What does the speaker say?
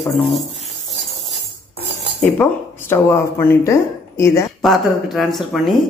பண்ணுவோம். இப்போ stove off பண்ணிவிட்டு இதை பாத்திரத்துக்கு ட்ரான்ஸ்ஃபர் பண்ணி.